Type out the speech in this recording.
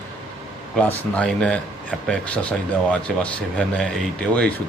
Class 9-এ একটা exercise দেওয়া আছে, বা 7-এ 8-এও এই সূত্র।